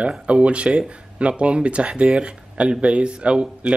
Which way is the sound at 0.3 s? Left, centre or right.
Right.